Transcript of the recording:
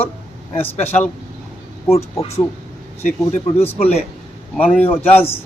Special court POCSO, সেই কোর্টে produce করলে মাননীয় জাজ।